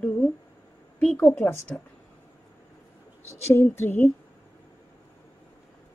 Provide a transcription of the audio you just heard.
Do picot cluster, chain 3.